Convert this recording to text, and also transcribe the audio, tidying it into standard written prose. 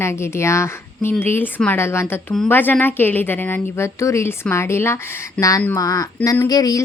ಆಗಿದೆಯಾ, ನೀನು ರೀಲ್ಸ್ ಮಾಡಲ್ವಾ ಅಂತ ತುಂಬ ಜನ ಕೇಳಿದ್ದಾರೆ. ನಾನು ಇವತ್ತು ರೀಲ್ಸ್ ಮಾಡಿಲ್ಲ. ನನಗೆ ರೀಲ್ಸ್.